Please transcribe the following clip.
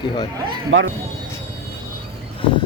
কি হয়? 12।